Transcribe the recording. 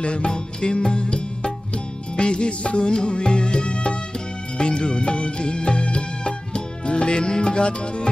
පළමු පෙම බිහිසුණුය බිඳුණු දින ලෙන්ගතු.